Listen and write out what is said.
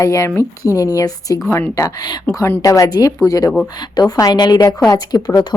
তাই আমি কিনে নিয়ে এসেছি ঘন্টা, ঘন্টা বাজিয়ে পুজো দেবো। তো ফাইনালি দেখো আজকে প্রথম।